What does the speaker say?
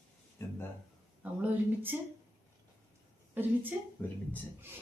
എന്താ? നമ്മൾ ഒരുമിച്ച് ഒരുമിച്ച് ഒരുമിച്ച്.